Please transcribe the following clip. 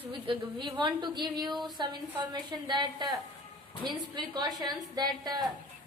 We want to give you some information that means precautions that.